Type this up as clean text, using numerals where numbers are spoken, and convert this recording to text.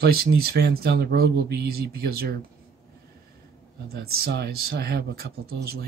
Placing these fans down the road will be easy because they're that size. I have a couple of those laying.